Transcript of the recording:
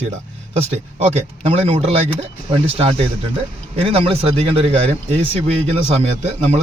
ഇടാം first. Okay, നമ്മൾ ന്യൂട്രലാക്കിയിട്ട് വണ്ടി സ്റ്റാർട്ട് ചെയ്തിട്ടുണ്ട്. ഇനി നമ്മൾ ശ്രദ്ധിക്കേണ്ട ഒരു കാര്യം, AC ഉപയോഗിക്കുന്ന സമയത്ത് നമ്മൾ